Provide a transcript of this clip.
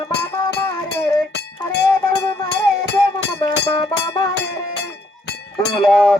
मामा मारे रे, अरे बाळू मारे देव मामा मामा मारे रे. बोला.